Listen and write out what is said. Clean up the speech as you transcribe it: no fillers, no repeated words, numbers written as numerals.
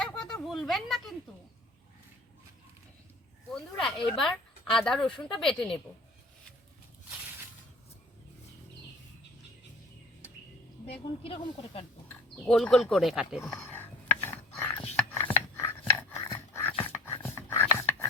কথা ভুলবেন না কিন্তু। বন্ধুরা, এবার আদা রসুনটা বেটে নেব। বেগুন কিরকম করে কাটবো? গোল গোল করে কাটেন।